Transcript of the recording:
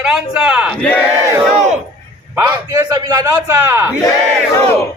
भारतीय संविधानाचा.